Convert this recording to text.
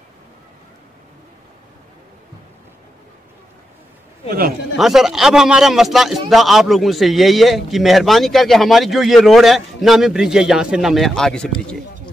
हाँ सर, अब हमारा मसला इस्तिदा आप लोगों से यही है कि मेहरबानी करके हमारी जो ये रोड है, ना हमें ब्रिज है यहाँ से, ना हमें आगे से ब्रिज है।